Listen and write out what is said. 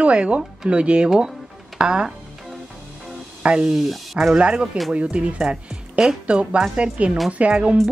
Luego lo llevo a lo largo que voy a utilizar. Esto va a hacer que no se haga un